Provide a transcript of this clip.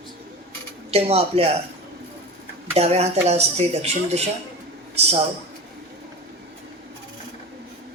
तेव्हा आपल्या डाव्या हाताला असते दक्षिण दिशा, साऊथ.